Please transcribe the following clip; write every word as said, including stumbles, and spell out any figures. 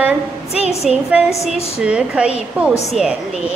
进行分析时可以不写零。